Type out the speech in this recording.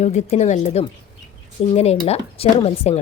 ആരോഗ്യത്തിന് നല്ലതും ഇങ്ങനെയുള്ള ചെറു മത്സ്യങ്ങൾ.